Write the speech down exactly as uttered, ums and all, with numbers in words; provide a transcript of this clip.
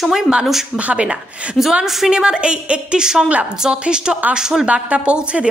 সময় মানুষ ভাবে না। জোয়ান সিনেমার এই একটি সংলাপ যথেষ্ট আসল বার্তা পৌঁছে দেওয়া।